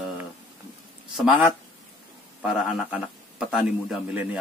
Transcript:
Semangat para anak-anak petani muda milenial.